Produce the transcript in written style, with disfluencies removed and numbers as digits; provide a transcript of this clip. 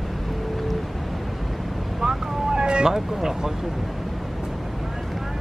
מה קורה? מה קורה, אחות שלי?